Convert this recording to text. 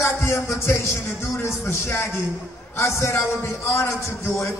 Got the invitation to do this for Shaggy, I said I would be honored to do it.